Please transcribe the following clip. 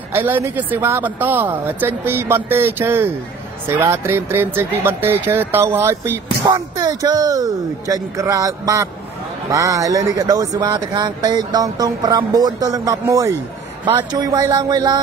ឥឡូវនេះគឺសេវាបន្តចេញពីបន្ទាយឈើ សេវាត្រៀមចេញពីបន្ទាយឈើទៅហើយពីបន្ទាយឈើចេញក្រៅបាត់។ បាទ ឥឡូវនេះក៏ដូរសេវាទៅខាងតេងដងតុង 9-11។ បាទ ជួយវាយឡើងវាយឡើង។